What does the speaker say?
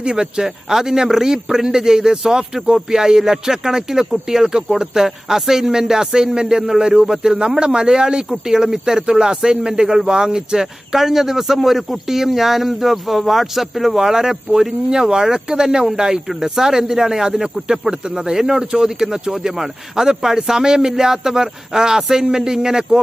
വെച്ച് അതിനെ റീപ്രിന്റ് ചെയ്ത് സോഫ്റ്റ് കോപ്പിയായി ലക്ഷക്കണക്കിന് കുട്ടികൾക്ക് കൊടുത്ത് അസൈൻമെൻറ്റ് അസൈൻമെൻറ്റ് എന്നുള്ള രൂപത്തിൽ നമ്മുടെ മലയാളി കുട്ടികളും ഇത്തരത്തിലുള്ള അസൈൻമെൻറ്റുകൾ വാങ്ങിച്ച്, കഴിഞ്ഞ ദിവസം ഒരു കുട്ടിയും ഞാനും വാട്സപ്പിൽ വളരെ പൊരിഞ്ഞ വഴക്ക് തന്നെ ഉണ്ടായിട്ടുണ്ട്. സാർ എന്തിനാണ് അതിനെ കുറ്റപ്പെടുത്തുന്നത് എന്നോട് ചോദിക്കുന്ന ചോദ്യമാണ്. അത് സമയമില്ലാത്തവർ അസൈൻമെൻറ്റ് ഇങ്ങനെ.